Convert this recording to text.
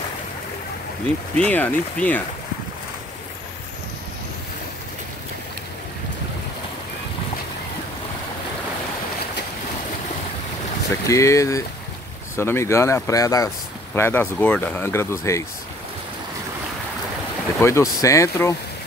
Limpinha, limpinha. Isso aqui, se eu não me engano, é a Praia das Gordas, Angra dos Reis. Depois do centro.